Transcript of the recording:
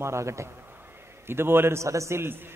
മാറാകട്ടെ. ഇതുപോലൊരു സദസ്സിൽ